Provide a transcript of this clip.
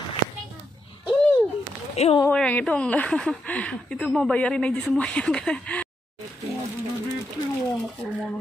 Ini. Oh, yang itu enggak. Itu mau bayarin aja semuanya.